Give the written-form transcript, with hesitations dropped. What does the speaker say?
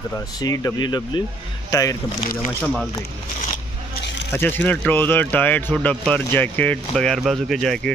CWW tiger company का माशा माल देख लें। अच्छा, इसके अंदर trouser, tight suit, upper, jacket, बगैर बाजू के जैकेट।